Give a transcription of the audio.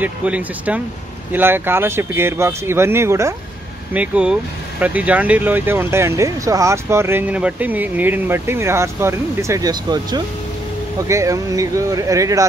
Jet cooling system, ఇలా caller shift gear box, ఇవన్నీ కూడా మీకు ప్రతి జాండీర్లో అయితే ఉంటాయండి. So horse power రేంజ్ని బట్టి, మీ నీడ్ని బట్టి మీరు హార్స్ పవర్ని డిసైడ్ చేసుకోవచ్చు. ఓకే, మీకు రేటెడ్.